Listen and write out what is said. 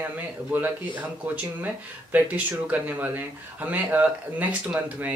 हमें बोला कि हम कोचिंग में प्रैक्टिस शुरू करने वाले हैं। हमें नेक्स्ट मंथ में।